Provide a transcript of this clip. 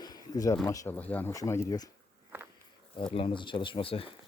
Güzel maşallah, yani hoşuma gidiyor. Arılarımızın çalışması.